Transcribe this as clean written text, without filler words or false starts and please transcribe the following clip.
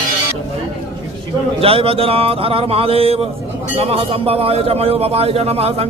जय बैद्यनाथ, हर हर महादेव। नमः संभवाय च मयो भवाय च नमः।